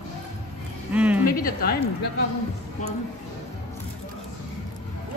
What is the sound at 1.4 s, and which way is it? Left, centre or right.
Speech, left.